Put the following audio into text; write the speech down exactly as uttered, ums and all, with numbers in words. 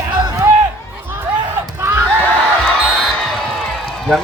ยัง